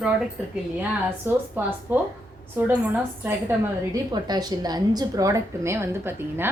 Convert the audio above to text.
Product இருக்குது இல்லையா, Azoes, phospho, Pseudomonas, Trichoderma viride, potash, இந்த 5 ப்ராடக்ட்டுமே வந்து பார்த்திங்கன்னா.